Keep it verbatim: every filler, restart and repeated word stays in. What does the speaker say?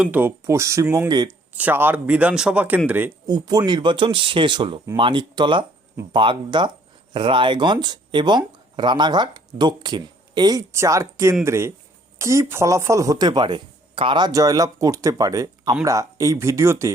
পর্যন্ত পশ্চিমবঙ্গের চার বিধানসভা কেন্দ্রে উপনির্বাচন শেষ হলো। মানিকতলা, বাগদা, রায়গঞ্জ এবং রানাঘাট দক্ষিণ। এই চার কেন্দ্রে কি ফলাফল হতে পারে, কারা জয়লাভ করতে পারে, আমরা এই ভিডিওতে।